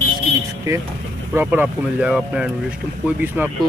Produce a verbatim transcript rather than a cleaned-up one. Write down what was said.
इसकी देख सकते हैं प्रॉपर आपको मिल जाएगा अपना एंड्रॉइड सिस्टम। कोई भी इसमें आपको।